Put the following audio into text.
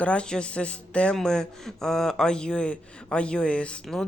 Кращої системи iOS. Ну.